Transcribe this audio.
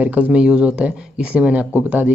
में यूज़ होता है, इसलिए मैंने आपको बता दिया।